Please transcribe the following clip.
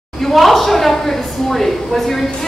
You all showed up here this morning. Was your intent